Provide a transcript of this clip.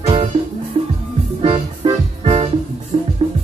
(no speech)